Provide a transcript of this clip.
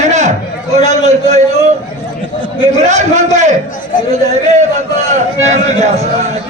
ना. कोणाला म्हणतोय तू? मी तुलाच म्हणतोय. गुरुदेवे बाबा. घ्या.